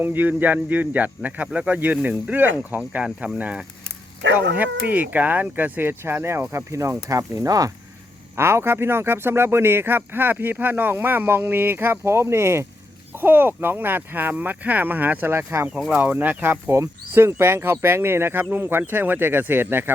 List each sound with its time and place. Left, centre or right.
0.0 s speech: right
8.4 s speech: right